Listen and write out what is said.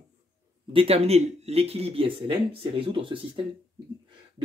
Déterminer l'équilibre ISLM, c'est résoudre ce système.